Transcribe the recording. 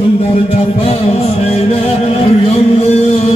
در کفن Hüseyin'e rüyandı.